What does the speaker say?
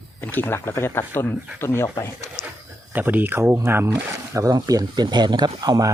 เป็นกิ่งหลักเราก็จะตัดต้นนี้ออกไป แต่พอดีเขางามเราก็ต้องเปลี่ยนแผนนะครับ เอามา